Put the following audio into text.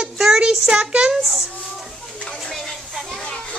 30 seconds.